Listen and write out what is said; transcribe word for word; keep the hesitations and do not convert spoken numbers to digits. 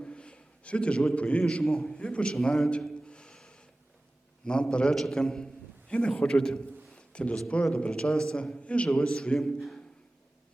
В світі живуть по-іншому і починають нам перечити, і не хочуть йти до сповіді, до причастя, і живуть своїм.